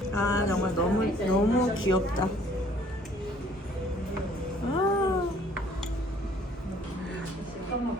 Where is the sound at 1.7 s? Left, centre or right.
Left.